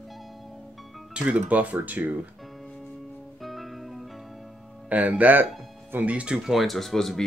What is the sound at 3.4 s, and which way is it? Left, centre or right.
Music, centre.